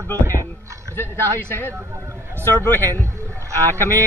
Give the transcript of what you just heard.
Sorbuhin. Is that how you say it? Sorbuhin. Kami.